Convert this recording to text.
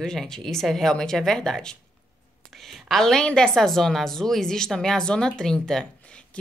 Viu, gente? Isso realmente é verdade. Além dessa zona azul, existe também a zona 30, que